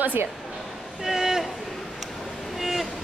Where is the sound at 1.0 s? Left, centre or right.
Centre.